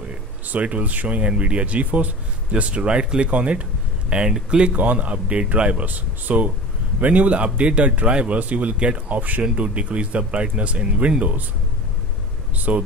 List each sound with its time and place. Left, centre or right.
0.5 s speech: right
1.2 s speech: right
4.1 s speech: right
9.1 s speech: right
9.4 s speech: right
12.5 s speech: right